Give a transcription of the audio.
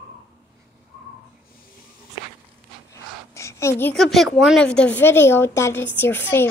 And you could pick one of the video that is your favorite.